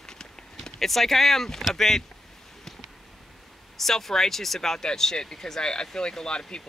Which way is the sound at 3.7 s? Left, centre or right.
Centre.